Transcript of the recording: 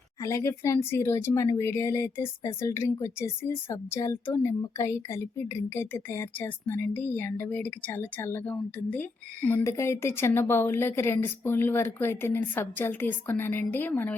అలాగే ఫ్రెండ్స్, ఈరోజు మన వీడియోలో అయితే స్పెషల్ డ్రింక్ వచ్చేసి సబ్జాలతో నిమ్మకాయ కలిపి డ్రింక్ అయితే తయారు చేస్తున్నానండి. ఈ ఎండవేడికి చాలా చల్లగా ఉంటుంది. ముందుగా అయితే చిన్న బౌల్లోకి 2 స్పూన్ల వరకు అయితే నేను సబ్జాలు తీసుకున్నానండి. మనం